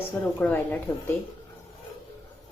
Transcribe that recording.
गॅसवर उकळवायला ठेवते.